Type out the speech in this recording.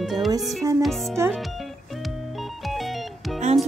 Window is ffenestr. And.